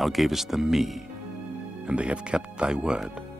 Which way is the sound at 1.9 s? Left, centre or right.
Right.